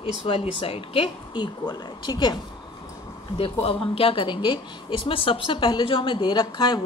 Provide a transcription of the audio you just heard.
इस वाली साइड के इक्वल है। ठीक है, देखो अब हम क्या करेंगे, इसमें सबसे पहले जो हमें दे रखा है।